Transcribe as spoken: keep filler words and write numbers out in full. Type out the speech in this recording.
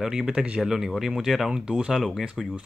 और ये अभी तक येलो नहीं हुआ और ये मुझे अराउंड दो साल हो गए इसको यूज़।